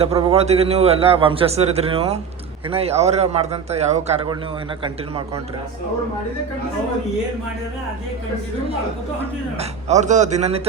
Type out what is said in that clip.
ಪ್ರಭುಗಳೊಂದಿಗೆ ನೀವು ಎಲ್ಲ ವಂಶಸ್ಥರಿದ್ರಿ ನೀವು. ಇನ್ನ ಅವ್ರು ಮಾಡ್ದಂಥ ಯಾವ ಕಾರ್ಯಗಳು ನೀವು ಇನ್ನ ಕಂಟಿನ್ಯೂ ಮಾಡ್ಕೊಂಡ್ರಿ? ಅವ್ರು ಮಾಡಿದೆ. ಅವ್ರು ಏನು ಮಾಡ್ಯಾರ ಅದೇ ಕಂಟಿನ್ಯೂ ಮಾಡ್ಕೊತ ಹೊಂಟಿದ್ರು. ಅವ್ರದ್ದು ದಿನನಿತ್ಯ.